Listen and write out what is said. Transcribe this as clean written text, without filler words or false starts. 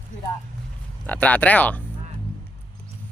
ដាក់ត្រាត្រេះហ៎។